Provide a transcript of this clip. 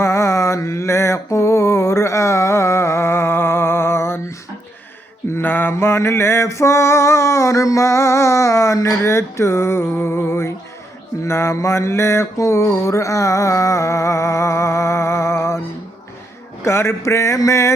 মানলে কোরআন, না মানলে ফরমান রে তুই, না মানলে কোরআন। কার প্রেমে?